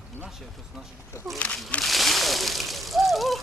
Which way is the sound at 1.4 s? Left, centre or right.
Centre.